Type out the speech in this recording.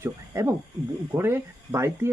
এবং ঘরে বাড়িতে।